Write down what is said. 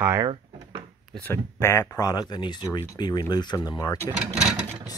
Tire. It's a bad product that needs to be removed from the market.